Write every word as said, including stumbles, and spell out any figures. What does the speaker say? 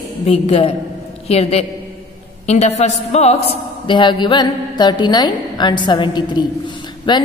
Bigger. Here they, in the first box, they have given thirty-nine and seventy-three. When